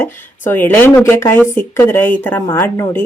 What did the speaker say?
So ಎಳೆ ನುಗ್ಗೆಕಾಯಿ ಸಿಕ್ಕಿದ್ರೆ ಈ ಥರ ಮಾಡಿ ನೋಡಿ.